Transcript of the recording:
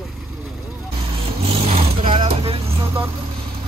Айланды менен тартып.